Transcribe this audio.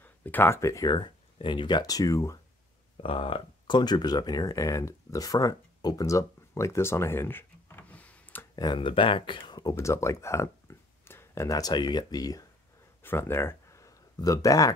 The cockpit here, and you've got two clone troopers up in here, and the front opens up like this on a hinge, and the back opens up like that, and that's how you get the front there. The back